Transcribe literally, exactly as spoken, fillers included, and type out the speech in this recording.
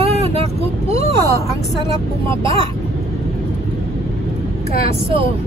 Naku po, ang sarap bumaba. Kaso,